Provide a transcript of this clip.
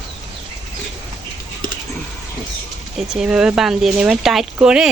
এই যে এভাবে বান দিয়ে নেবেন টাইট করে।